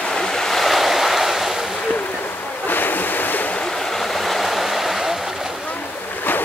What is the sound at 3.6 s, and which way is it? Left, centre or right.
Stream, centre.